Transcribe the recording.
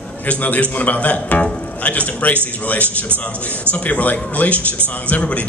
Here's one about that. I just embrace these relationship songs. Some people are like, relationship songs, everybody